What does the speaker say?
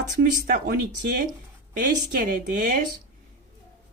60'da 12 5 keredir.